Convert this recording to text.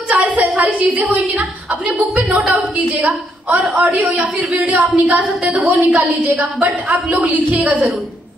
सारी चीजें होंगी ना, अपने बुक पे नोट आउट कीजिएगा और ऑडियो या फिर वीडियो आप निकाल सकते हैं तो वो निकाल लीजिएगा, बट आप लोग लिखिएगा जरूर।